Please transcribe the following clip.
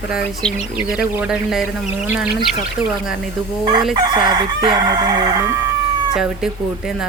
പ്രാവശ്യം ഇവരെ കൂടെ ഉണ്ടായിരുന്ന മൂന്നെണ്ണം ചത്തു പോകാൻ കാരണം ഇതുപോലെ ചവിട്ടി അങ്ങോട്ടും ഇങ്ങോട്ടും ചവിട്ടി കൂട്ടി.